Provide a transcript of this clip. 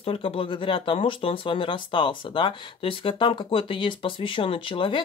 Только благодаря тому, что он с вами расстался, да, то есть там какой-то есть посвященный человек,